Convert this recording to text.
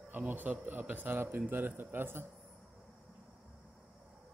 Vamos a empezar a pintar esta casa.